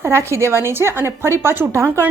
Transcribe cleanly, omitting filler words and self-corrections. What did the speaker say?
રાખી દેવાની છે અને ફરી પાછું ઢાંકણ.